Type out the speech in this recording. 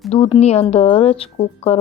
દૂધની અંદર જ કૂક.